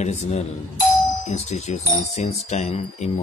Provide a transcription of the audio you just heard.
Medicinal institution since time.